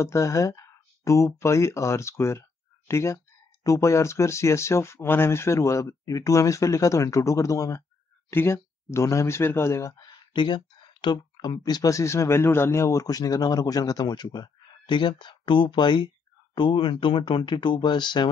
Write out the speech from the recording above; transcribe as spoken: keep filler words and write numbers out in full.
आता है to pi are square, ठीक है। Two pi r square C S A of one hemisphere हुआ, टू हेमिस्फीयर लिखा तो इंटू टू कर दूंगा मैं, ठीक है, दोनों हेमिस्फीयर का आ जाएगा, ठीक है। तो अब इस पास इसमें वैल्यू डालनी है और कुछ नहीं करना, हमारा क्वेश्चन खत्म हो चुका है, ठीक है। To pi two into में twenty two by seven.